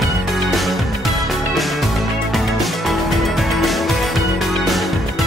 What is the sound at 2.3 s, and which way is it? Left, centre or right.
Music, centre.